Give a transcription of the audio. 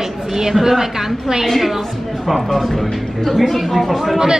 提子嘅，佢係揀 plain 嘅咯。我哋。